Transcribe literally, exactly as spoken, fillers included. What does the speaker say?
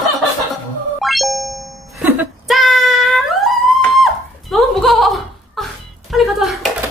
짠! 너무 무거워. 아, 빨리 가자.